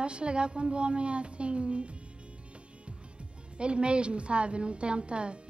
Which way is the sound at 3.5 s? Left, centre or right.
Right.